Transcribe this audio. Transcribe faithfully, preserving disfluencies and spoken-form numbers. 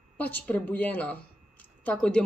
Pač prebujena, tako kot je.